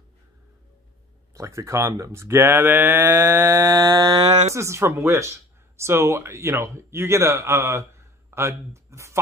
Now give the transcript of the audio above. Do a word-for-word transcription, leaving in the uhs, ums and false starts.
Like the condoms. Get it? This is from Wish. So, you know, you get a, a, a